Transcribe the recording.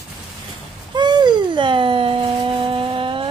Hello.